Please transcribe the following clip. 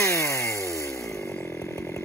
(no speech)